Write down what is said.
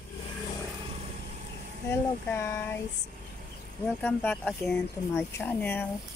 Hello guys! Welcome back again to my channel.